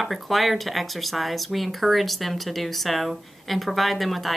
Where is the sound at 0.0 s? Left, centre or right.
Centre.